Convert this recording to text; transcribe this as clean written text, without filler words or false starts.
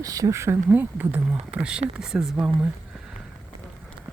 Що ж, ми будемо прощатися з вами.